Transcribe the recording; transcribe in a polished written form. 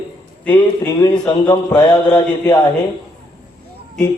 ते त्रिवेणी संगम प्रयागराज येथे आहे. ती.